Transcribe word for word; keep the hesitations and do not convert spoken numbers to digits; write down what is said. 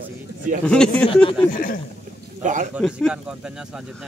Siap. Tolong dikondisikan kontennya selanjutnya.